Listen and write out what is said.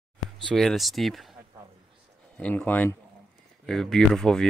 So we had a steep incline. We have a beautiful view.